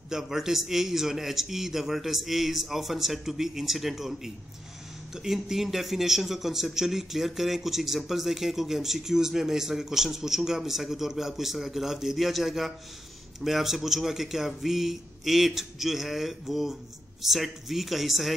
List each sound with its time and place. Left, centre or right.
0.1 s speech: centre